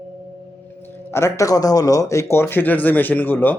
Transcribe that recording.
আর একটা কথা হলো, এই কর্কশিটের যে মেশিনগুলো,